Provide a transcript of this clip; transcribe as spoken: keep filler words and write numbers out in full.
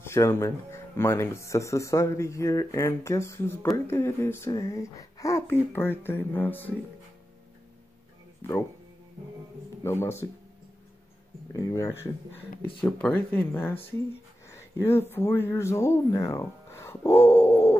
Gentlemen, my name is Society here, and guess whose birthday it is today? Happy birthday, Massey. No. No, Massey. Any reaction? It's your birthday, Massey. You're four years old now. Oh!